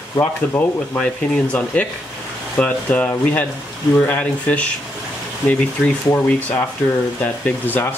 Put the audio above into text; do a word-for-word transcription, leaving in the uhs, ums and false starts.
Rock the boat with my opinions on ick, but uh, we had we were adding fish maybe three, four weeks after that big disaster.